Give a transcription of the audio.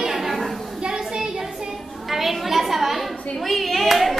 Ya lo sé, ya lo sé. A ver, La sabana. Sí. Muy bien.